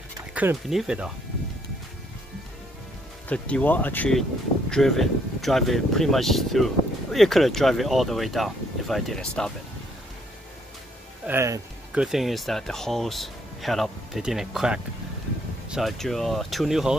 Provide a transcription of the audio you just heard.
I couldn't believe it though. The DeWalt actually drive it pretty much through. It could have driven it all the way down if I didn't stop it. And good thing is that the holes held up, they didn't crack. So I drew two new holes.